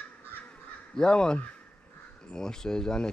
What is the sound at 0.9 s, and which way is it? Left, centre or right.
Speech, centre.